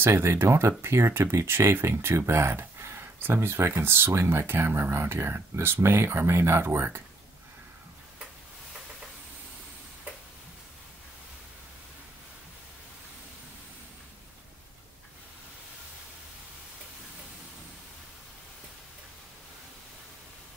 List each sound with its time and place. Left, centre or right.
0.0 s speech: right